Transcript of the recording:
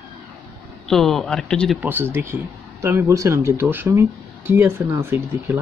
তো আরেকটা যদি প্রসেস দেখি, তো আমি বলছিলাম যে দশমিক কি আছে না আছে এটি দেখে।